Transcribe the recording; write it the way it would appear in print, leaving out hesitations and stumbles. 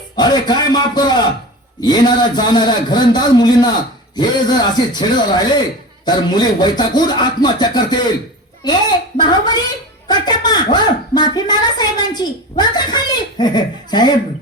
अरे काय माफ करा, येणाऱ्या जाणाऱ्या घरंदाज मुलींना हे जर असे छेडत राहिले तर मुली वैतागून आत्महत्या करतील. ए बाहुबली कटप्पा, हो. माफी मागा साहेबांची, वाका खाली. साहेब.